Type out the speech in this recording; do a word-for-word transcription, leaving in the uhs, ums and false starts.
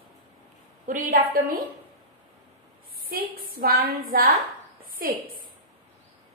Read after me. Six ones are six.